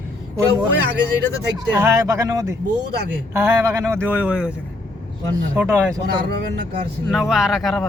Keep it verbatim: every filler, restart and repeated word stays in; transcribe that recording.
ওই আগে যেটাতে থাকতে? হ্যাঁ, বাগানের মধ্যে। বহুত আগে। হ্যাঁ হ্যাঁ বাগানের মধ্যে, ওই ওই ওই জায়গায়। ছোট হয়, ছোট। আর পাবেন না কার ছিল? না, ও আর খারাপ।